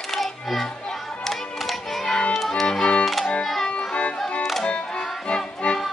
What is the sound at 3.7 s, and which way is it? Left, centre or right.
Music, left.